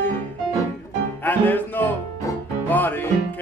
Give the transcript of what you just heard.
And there's nobody.